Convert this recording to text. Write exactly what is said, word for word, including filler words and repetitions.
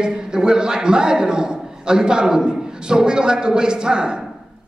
That we're like-minded on. Are you following me? So we don't have to waste time.